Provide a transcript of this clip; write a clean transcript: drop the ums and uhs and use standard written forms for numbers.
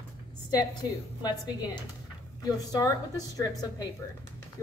Step 2, let's begin. You'll start with the strips of paper.